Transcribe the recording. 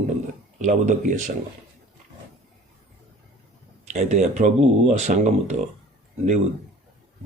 ఉంటుంది లవొదికయ సంఘం. అయితే ప్రభు ఆ సంఘముతో నీవు